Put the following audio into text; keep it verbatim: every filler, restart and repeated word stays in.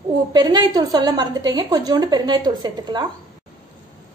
பெருங்காயத்தூள் சொல்ல மறந்துட்டேங்க, கொஞ்சோண்டு பெருங்காயத்தூள் சேர்த்துக்கலாம்.